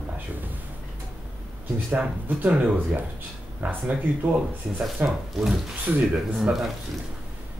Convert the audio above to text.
Mana shu ikkinchi taym butunlay o'zgarib chiqdi. Nasim aka yutib oldi, sensatsion. O'zi kuchsiz edi, nisbatan kuchsiz edi.